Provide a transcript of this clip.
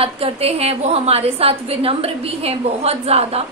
बात करते हैं, वो हमारे साथ विनम्र भी हैं बहुत ज्यादा।